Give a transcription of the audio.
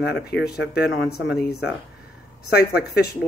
That appears to have been on some of these sites like Fish.